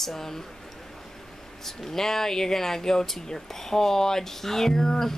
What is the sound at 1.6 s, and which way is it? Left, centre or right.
Speech, centre.